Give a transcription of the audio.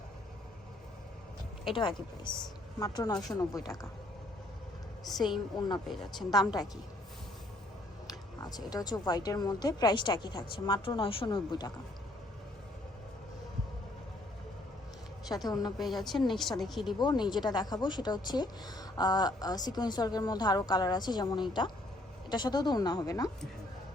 এটাও একই প্রাইস, মাত্র 990 টাকা। সেম ওড়না পেয়ে যাচ্ছেন, দামটা একই। আচ্ছা, এটা হচ্ছে হোয়াইটের মধ্যে, প্রাইসটা একই থাকছে, মাত্র 990 টাকা। সাথে ওড়না পেয়ে যাচ্ছেন। নেক্সটটা দেখিয়ে দিব। নেক্সট যেটা দেখাবো সেটা হচ্ছে সিকোয়েন্স ওয়ার্কের মধ্যে আরও কালার আছে, যেমন এইটা। এটার সাথেও তো ওড়না হবে না?